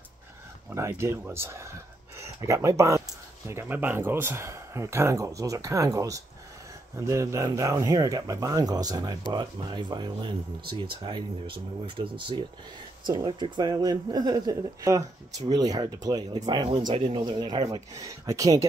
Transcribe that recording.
What I did was I got my bongos, or congos. Those are congos. And then down here I got my bongos, and I bought my violin. And see, it's hiding there so my wife doesn't see it. It's an electric violin. It's really hard to play. Like violins, I didn't know they were that hard. Like, I can't get